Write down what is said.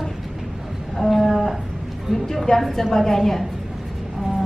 YouTube dan sebagainya.